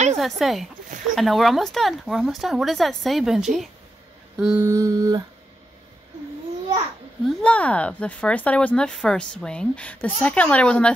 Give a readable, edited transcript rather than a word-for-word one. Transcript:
What does that say? I know we're almost done. We're almost done. What does that say, Benji? Love. Love. The first letter was on the first wing. The second letter was on the